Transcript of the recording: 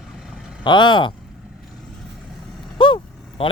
อ๋อ